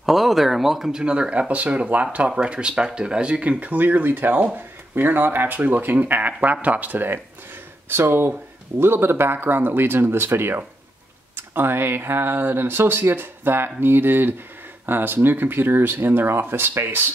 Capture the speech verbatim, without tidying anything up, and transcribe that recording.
Hello there and welcome to another episode of Laptop Retrospective. As you can clearly tell, we are not actually looking at laptops today. So, a little bit of background that leads into this video. I had an associate that needed uh, some new computers in their office space.